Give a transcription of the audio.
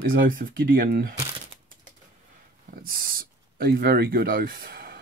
Is Oath of Gideon. That's a very good oath.